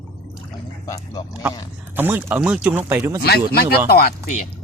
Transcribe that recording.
มันไม่ฝากดอกแม่ เอามือจุ่มลงไปดูมันสิดูดมือบ่ มันก็ตอดสิ